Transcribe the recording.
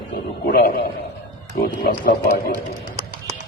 ಕೂಡ ಇವತ್ತು ಪ್ರಸ್ತಾಪ ಆಗಿದೆ.